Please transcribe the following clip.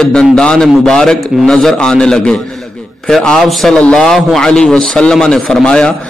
दंदान मुबारक नजर आने लगे। फिर आप सल्लल्लाहु अलैहि वसल्लम ने फरमाया।